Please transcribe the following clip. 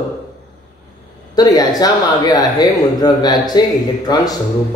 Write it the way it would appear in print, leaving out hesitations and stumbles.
तर याच्या मागे आहे मूलद्रव्याचे इलेक्ट्रॉन स्वरूप.